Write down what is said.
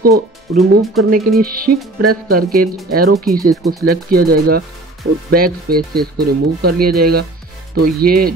को रिमूव करने के लिए शिफ्ट प्रेस करके तो एरो की से इसको सिलेक्ट किया जाएगा और बैक स्पेस से इसको रिमूव कर लिया जाएगा। तो ये।